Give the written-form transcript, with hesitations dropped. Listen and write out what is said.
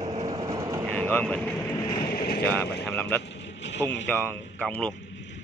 Gói bình cho bình 25 lít phun cho công luôn.